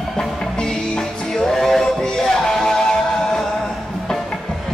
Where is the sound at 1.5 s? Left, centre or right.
Centre.